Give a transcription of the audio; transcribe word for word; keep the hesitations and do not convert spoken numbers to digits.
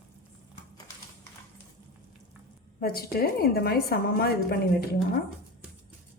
வச்சுட்டு இந்த மாதிரி சமமாக இது பண்ணி விட்டுடலாம்.